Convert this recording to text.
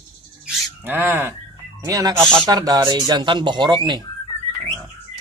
Nah, ini anak avatar dari jantan bohorok nih.